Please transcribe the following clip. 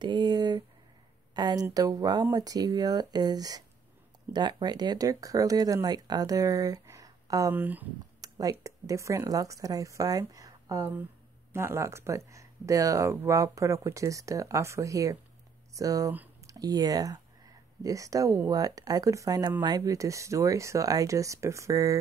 there. And the raw material is that right there. They're curlier than like other like different locks that I find. Not locks, but the raw product, which is the afro hair. So yeah, this is the what I could find at my beauty store, so I just prefer